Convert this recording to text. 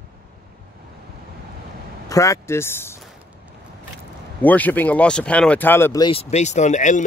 Practice worshiping Allah subhanahu wa ta'ala based on ilm.